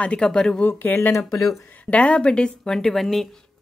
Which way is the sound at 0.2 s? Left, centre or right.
Centre.